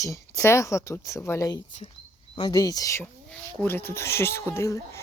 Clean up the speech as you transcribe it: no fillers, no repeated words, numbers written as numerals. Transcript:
Цегла тут валяється. Ось дивіться, що кури тут щось ходили.